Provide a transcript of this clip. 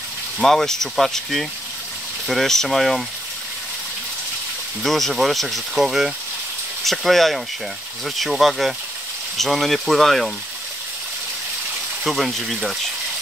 Małe szczupaczki, które jeszcze mają duży woreczek rzutkowy, przeklejają się. Zwróćcie uwagę, że one nie pływają. Tu będzie widać.